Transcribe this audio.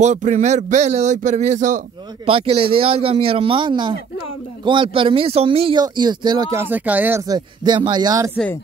Por primer vez le doy permiso para que le dé algo a mi hermana. Con el permiso mío, y usted lo que hace es caerse, desmayarse.